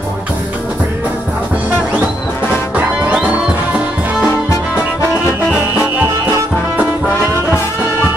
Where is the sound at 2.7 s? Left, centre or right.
Centre.